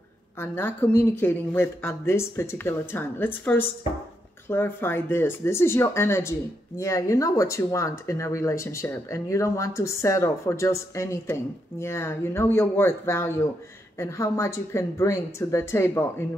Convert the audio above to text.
are not communicating with at this particular time. Let's first clarify this. This is your energy. Yeah, you know what you want in a relationship, and you don't want to settle for just anything. Yeah, you know your worth, value, and how much you can bring to the table in